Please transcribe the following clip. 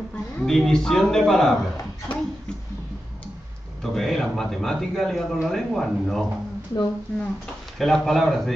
División de palabras. ¿Esto qué es? ¿Las matemáticas ligadas con la lengua? No. No. No. Que las palabras se